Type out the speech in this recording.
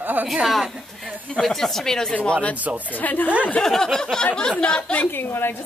With just tomatoes and A lot of walnuts. insults there. I was not thinking when I just.